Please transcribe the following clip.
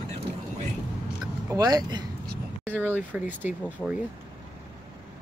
What? It's a really pretty steeple for you.